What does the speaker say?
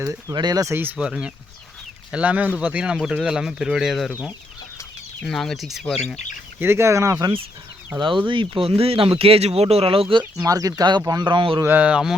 விடையெல்லாம் size பாருங்கள். எல்லாமே வந்து பார்த்திங்கன்னா நம்ம இருக்கிறது எல்லாமே பெருவடையாக தான் இருக்கும். நாங்கள் சிக்ஸ் பாருங்கள். எதுக்காகனா ஃப்ரெண்ட்ஸ், அதாவது இப்போ வந்து நம்ம கேஜி போட்டு ஓரளவுக்கு மார்க்கெட்டுக்காக பண்ணுறோம், ஒரு அமௌண்ட்.